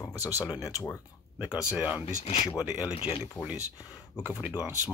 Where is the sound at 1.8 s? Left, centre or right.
Centre.